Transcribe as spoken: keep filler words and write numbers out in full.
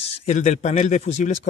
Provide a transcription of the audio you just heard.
El del panel de fusibles.